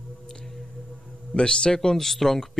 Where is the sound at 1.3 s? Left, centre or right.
Left.